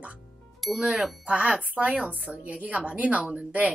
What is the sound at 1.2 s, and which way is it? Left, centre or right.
Speech, right.